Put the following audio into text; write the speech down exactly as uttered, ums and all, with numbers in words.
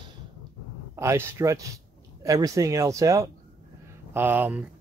I stretched everything else out. Um,